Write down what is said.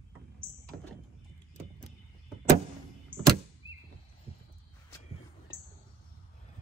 Dude.